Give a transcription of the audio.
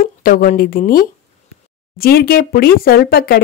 ತಗೊಂಡಿದ್ದೀನಿ. ಜೀರಿಗೆ ಪುಡಿ ಸ್ವಲ್ಪ ಕಡಿಮೆ.